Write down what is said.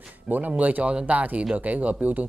450 cho chúng ta thì được cái GPU tương.